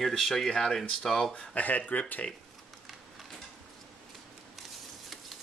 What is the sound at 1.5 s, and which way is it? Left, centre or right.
Speech, left.